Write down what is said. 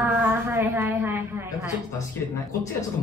あ、はいはいはいはい。やっぱちょっと出し切れてない。こっちがちょっと。